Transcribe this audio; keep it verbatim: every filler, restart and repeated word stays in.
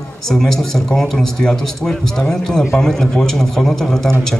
съвместно с църковното настоятелство е поставянето на паметна плоча на входната врата на черквата.